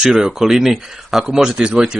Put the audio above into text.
Široj okolini, ako možete izdvojiti.